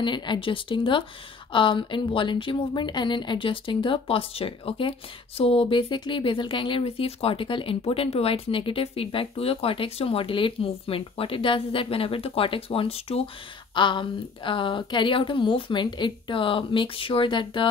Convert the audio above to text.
In adjusting the involuntary movement and in adjusting the posture. Okay, so basically basal ganglia receives cortical input and provides negative feedback to the cortex to modulate movement. What it does is that whenever the cortex wants to carry out a movement, it makes sure that the